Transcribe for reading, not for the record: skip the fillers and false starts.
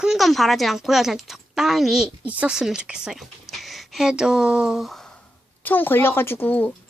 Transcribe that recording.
큰 건 바라진 않고요. 그냥 적당히 있었으면 좋겠어요. 해도 총 걸려가지고.